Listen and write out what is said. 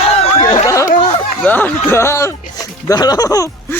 দাঁড়াও, দাঁড়াও, দাঁড়াও।